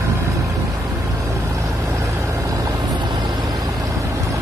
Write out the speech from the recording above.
(no speech)